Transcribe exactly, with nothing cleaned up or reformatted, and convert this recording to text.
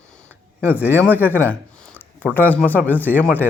எனக்கு தெரியாமல் தான் கேட்குறேன். புரட்டாசி மாதம் அப்படி எதுவும் செய்ய மாட்டேன்.